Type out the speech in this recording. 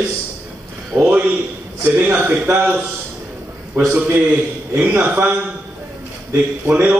Hoy se ven afectados, puesto que en un afán de poner